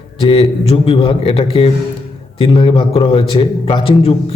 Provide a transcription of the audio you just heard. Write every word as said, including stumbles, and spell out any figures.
যে যুগ বিভাগ, এটাকে তিন ভাগে ভাগ করা হয়েছে। প্রাচীন যুগ।